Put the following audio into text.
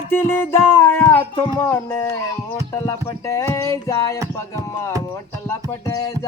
લીધા હાથ મને ઓટ લપટે જાય, પગમાં ઓટ લપટે.